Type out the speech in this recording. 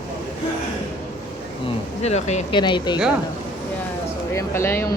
Is it okay? Can I take Yeah. ano? Yeah, so yan pala yung